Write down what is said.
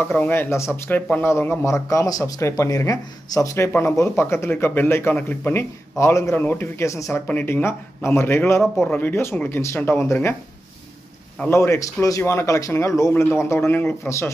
பார்க்குறவங்க இல்லை சப்ஸ்கிரைப் பண்ணாதவங்க மறக்காமல் சப்ஸ்கிரைப் பண்ணிடுங்க. சப்ஸ்கிரைப் பண்ணும்போது பக்கத்தில் இருக்க பெல் ஐக்கானை கிளிக் பண்ணி ஆளுங்கிற நோட்டிஃபிகேஷன் செலக்ட் பண்ணிட்டீங்கன்னா நம்ம ரெகுலராக போடுற வீடியோஸ் உங்களுக்கு இன்ஸ்டண்ட்டாக வந்துருங்க. நல்ல ஒரு எக்ஸ்க்ளூசிவான கலெக்ஷனுங்க. லோம்லேருந்து வந்த உடனே உங்களுக்கு ஃப்ரெஷ்ஷாக.